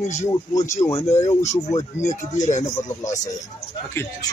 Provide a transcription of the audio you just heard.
يجيو يبوانتيو هنايا ويشوفوا هاد الدنيا كي دايرة هنا في هاد البلاصة. أكيد.